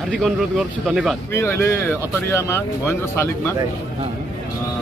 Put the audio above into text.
हार्दिक अनुरोध गर्छु। धन्यवाद। हामी अहिले अतरियामा महेन्द्र शालिगमा।